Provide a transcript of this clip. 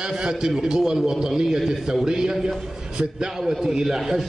كافة القوى الوطنية الثورية في الدعوة إلى حشد.